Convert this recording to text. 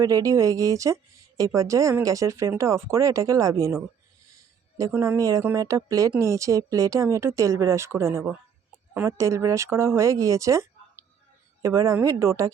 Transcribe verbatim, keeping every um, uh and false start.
Ready হয়ে গিয়েছে। এই পর্যায়ে আমি গ্যাসের ফ্লেমটা অফ করে এটাকে লাভিয়ে নেব। দেখুন, আমি এরকম একটা প্লেট নিয়েছি, এই প্লেটে আমি একটু তেল ব্রাশ করে নেব। আমার তেল ব্রাশ করা হয়ে গিয়েছে। এবার আমি ডোটাকে।